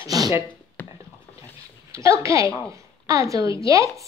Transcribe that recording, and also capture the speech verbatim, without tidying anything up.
Okay, also jetzt.